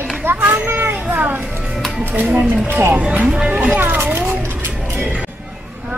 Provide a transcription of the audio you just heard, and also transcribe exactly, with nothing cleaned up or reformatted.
ก็เข้าแม่ก่อน มันมันแข็ง เดี๋ยว